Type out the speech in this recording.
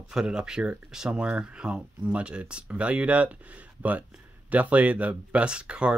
Put it up here somewhere how much it's valued at, but definitely the best card.